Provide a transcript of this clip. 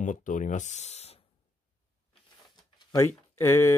思っております。はい。